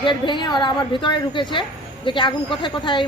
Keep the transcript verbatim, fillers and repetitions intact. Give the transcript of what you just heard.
Gate ভেঙে ওরা আবার ভিতরে ঢুকেছে, যে কি আগুন কোথায় কোথায়।